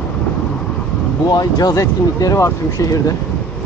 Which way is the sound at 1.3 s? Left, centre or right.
Left.